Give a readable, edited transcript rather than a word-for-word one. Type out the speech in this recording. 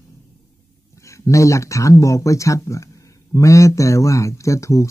ในหลักฐานบอกไว้ชัดว่า แม้แต่ว่าจะถูก